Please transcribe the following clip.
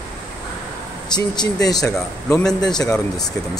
チンチン電車が、路面電車があるんですけども、